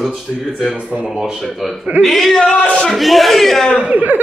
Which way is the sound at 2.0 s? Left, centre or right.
Centre.